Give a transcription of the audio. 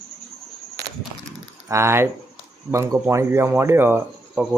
આ બંકો પાણી પીવા માંડ્યો.